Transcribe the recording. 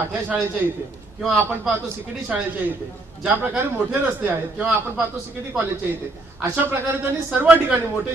या शाळेच्या इथे किंवा आपण पाहतो सीकेटी शाळेच्या इथे ज्या प्रकारे मोठे रस्ते आहेत किंवा आपण पाहतो सीकेटी कॉलेजच्या इथे, अशा प्रकारे त्यांनी सर्व ठिकाणी मोठे.